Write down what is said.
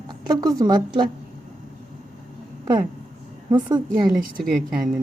Atla kuzum atla. Bak nasıl yerleştiriyor kendini.